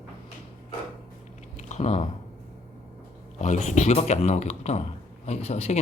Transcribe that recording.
하나. 아, 여기서 두 개밖에 안 나오겠구나. 아니, 세 개.